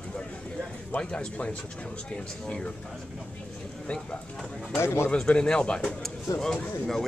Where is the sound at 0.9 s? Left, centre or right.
Left.